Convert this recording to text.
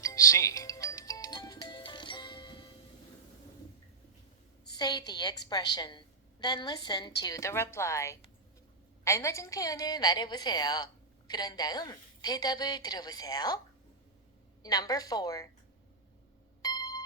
C. Say the expression, then listen to the reply. 알맞은 표현을 말해보세요. 그런 다음 대답을 들어보세요. Number 4.